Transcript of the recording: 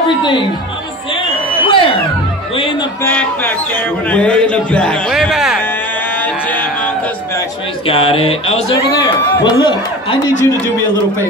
Everything. I was there. Where? Way in the back back there. When I Way in the back. Way back. Because Backstreet's got it. I was over there. Well, look, I need you to do me a little favor.